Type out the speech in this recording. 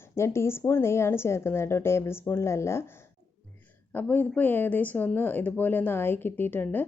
ഞാൻ ടീസ്പൂൺ നെയ്യാണ് ചേർക്കുന്നത് കേട്ടോ, ടേബിൾ സ്പൂണിലല്ല. അപ്പോൾ ഇതിപ്പോൾ ഏകദേശം ഒന്ന് ഇതുപോലെ ഒന്ന് ആയി കിട്ടിയിട്ടുണ്ട്.